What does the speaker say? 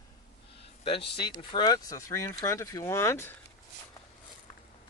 Bench seat in front, so three in front if you want.